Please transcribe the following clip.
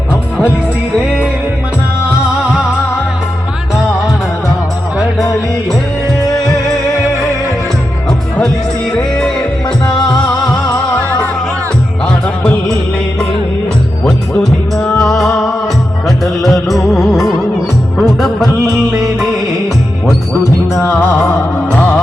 ಹಂಬಲಿಸಿದೆ ಮನ, ಕಾಣದ ಕಡಲಿಗೆ ಹಂಬಲಿಸಿದೆ ಮನ. ಕಾಣಬಲ್ಲೇನೆ ಒಂದು ದಿನ ಕಡಲನು, ನೋಡಬಲ್ಲೇನೆ ಒಂದು ದಿನ.